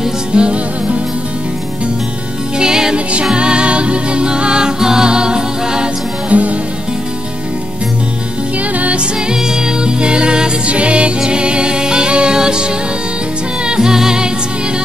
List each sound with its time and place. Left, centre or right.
0.3 s music: right
2.6 s music: centre
6.3 s music: right
8.7 s music: right
9.8 s music: right
13.7 s music: centre